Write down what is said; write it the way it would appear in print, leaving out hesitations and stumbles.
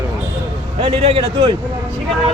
এই লিডার কেডা তুই?